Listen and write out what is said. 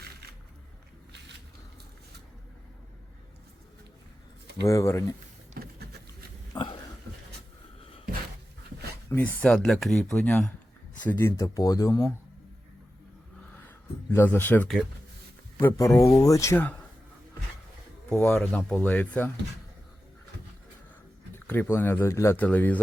Виверні місця для кріплення сидінь та подіуму, для зашивки випаровувача, поварена полиця, кріплення для телевізора.